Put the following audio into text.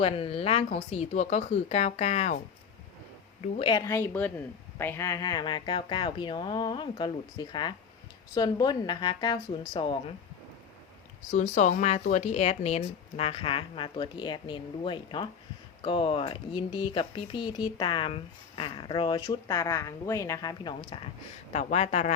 วนล่างของ 4 ตัวก็คือ 99 ดูแอดให้เบิ้ลไป 55 มา 99 พี่น้องก็หลุดสิคะ ส่วนบนนะคะ 902 02 มาตัวที่แอดเน้นนะคะ มาตัวที่แอดเน้นด้วยเนาะ ก็ยินดีกับพี่ๆที่ตาม รอชุดตารางด้วยนะคะ พี่น้องจ๋าแต่ว่าตาราง